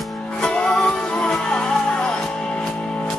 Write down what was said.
Close my eyes.